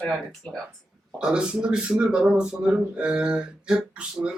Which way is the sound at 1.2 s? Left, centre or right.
Centre.